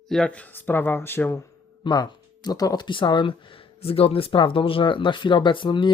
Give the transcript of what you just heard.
Jak sprawa się ma? No to odpisałem zgodnie z prawdą, że na chwilę obecną nie.